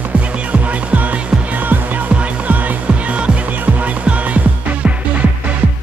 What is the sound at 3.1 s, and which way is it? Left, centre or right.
Music, right.